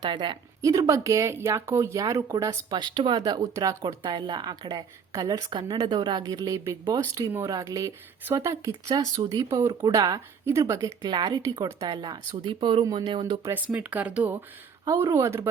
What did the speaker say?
ಇದೆ. ಇದ್ರ ಬಗ್ಗೆ ಯಾಕೋ ಯಾರು ಕೂಡ ಸ್ಪಷ್ಟವಾದ ಉತ್ತರ ಕೊಡ್ತಾ ಇಲ್ಲ. ಆ ಕಡೆ ಕಲರ್ಸ್ ಕನ್ನಡದವರಾಗಿರ್ಲಿ, big boss team ಅವರಾಗ್ಲಿ, ಸ್ವತಃ ಕಿಚ್ಚ ಸುದೀಪ್ ಅವರು ಕೂಡ ಇದ್ರ ಬಗ್ಗೆ ಕ್ಲಾರಿಟಿ ಕೊಡ್ತಾ ಇಲ್ಲ. ಸುದೀಪ್ ಅವರು ಮೊನ್ನೆ ಒಂದು ಪ್ರೆಸ್ ಮೀಟ್ ಕರೆದು ಅವರು ಅದ್ರ